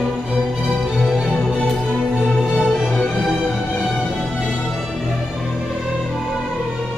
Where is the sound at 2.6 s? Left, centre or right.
Centre.